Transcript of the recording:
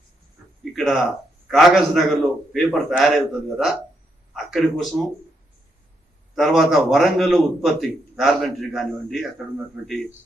ఇక్కడ కాగజ్ నగర్లో పేపర్ తయారవుతుంది కదా, అక్కడి కోసం, తర్వాత వరంగల్లో ఉత్పత్తి గార్మెంటరీ కానివ్వండి, అక్కడ ఉన్నటువంటి